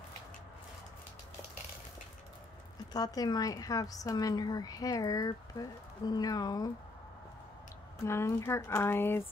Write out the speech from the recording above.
I thought they might have some in her hair, but no. None in her eyes.